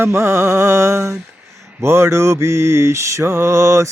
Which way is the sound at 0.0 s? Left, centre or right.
Right.